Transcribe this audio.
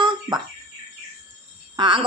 வா. அங்கே.